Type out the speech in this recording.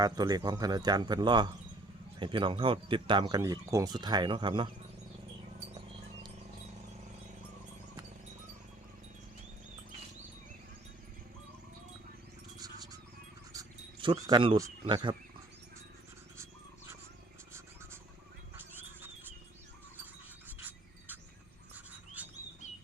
ตัวเลขของท่านอาจารย์เพิ่นล่อ ให้พี่น้องเฮาติดตามกันอีกโค้งสุดท้ายเนาะครับเนาะ ชุดกันหลุดนะครับ